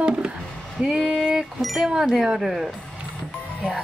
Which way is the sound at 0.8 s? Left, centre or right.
Centre.